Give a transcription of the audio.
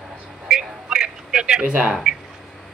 Wis ah.